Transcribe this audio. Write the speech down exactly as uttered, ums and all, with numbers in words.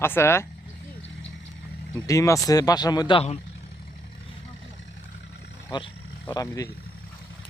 আছে ডিম আছে বাসার মধ্যে এখন। হর হর, আমি দেখি।